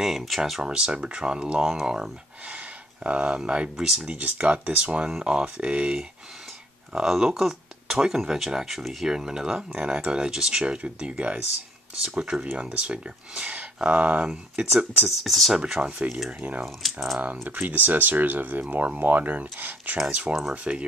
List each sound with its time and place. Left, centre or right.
0.0 s speech: centre
0.7 s speech: centre
2.4 s speech: right
3.7 s speech: centre
4.0 s speech: right
6.9 s speech: centre
13.8 s speech: right
15.0 s speech: centre
15.5 s speech: centre
16.3 s speech: right
16.8 s speech: centre
17.2 s speech: right